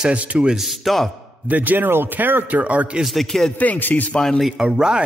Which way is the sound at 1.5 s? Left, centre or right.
Right.